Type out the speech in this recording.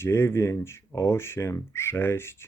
9, 8, 6.